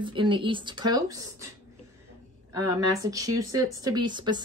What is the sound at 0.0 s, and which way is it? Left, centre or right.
Speech, centre.